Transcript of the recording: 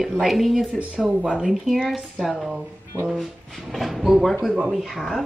Lightning isn't so well in here, so we'll work with what we have.